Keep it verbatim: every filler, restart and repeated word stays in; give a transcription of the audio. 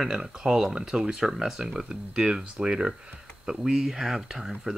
And a column until we start messing with divs later. But we have time for that.